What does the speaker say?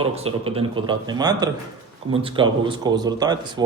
40-41 квадратний метр. Кому цікаво, обов'язково звертайтесь.